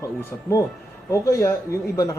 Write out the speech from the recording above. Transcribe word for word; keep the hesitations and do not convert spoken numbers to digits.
Kausap mo. O kaya, yung iba.